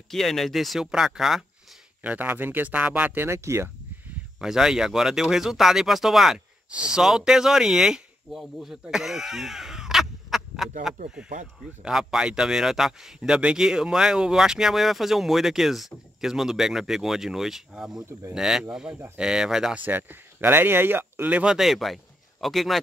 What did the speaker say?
Aqui, aí nós desceu pra cá. Nós tava vendo que eles estavam batendo aqui, ó. Mas aí, agora deu resultado, hein, pastor Mário? Só o tesourinho, hein? O almoço já tá garantido. Eu tava preocupado com isso. Rapaz, também nós tá... Ainda bem que... Mas eu acho que minha mãe vai fazer um molho daqueles mandubé que nós pegou uma de noite. Ah, muito bem. Né? Lá vai dar certo. É, vai dar certo. Galerinha aí, ó. Levanta aí, pai. Olha o que que nós